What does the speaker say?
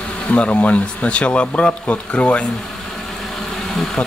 Нормально. Сначала обратку открываем. И потом.